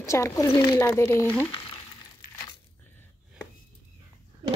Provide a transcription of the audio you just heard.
Charcoal भी मिला दे रही हूँ।